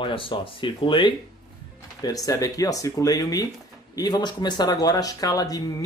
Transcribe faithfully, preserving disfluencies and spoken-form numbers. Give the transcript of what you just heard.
Olha só, circulei. Percebe aqui, ó, circulei o Mi. E vamos começar agora a escala de Mi.